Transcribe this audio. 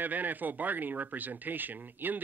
Have NFO bargaining representation in